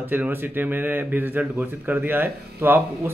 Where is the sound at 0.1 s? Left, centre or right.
Right.